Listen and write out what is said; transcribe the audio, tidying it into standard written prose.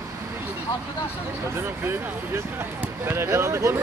Ben evden aldık.